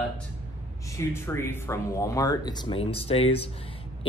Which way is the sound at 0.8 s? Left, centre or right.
Centre.